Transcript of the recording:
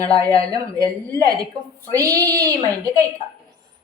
ആയാലും എല്ലാവർക്കും free mind കഴിക്കാം.